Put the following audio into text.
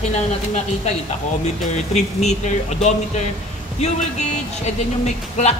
Kailangan natin makita yung tachometer, trip meter, odometer, fuel gauge, and then yung may clock.